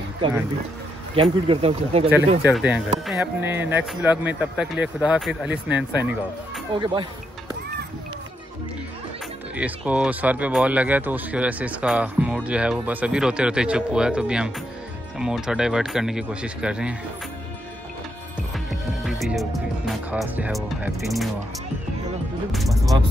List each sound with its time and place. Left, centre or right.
1.1 s speech: right
2.4 s speech: centre
6.8 s speech: centre
9.6 s speech: centre
18.7 s music: centre
20.1 s speech: centre
22.5 s speech: centre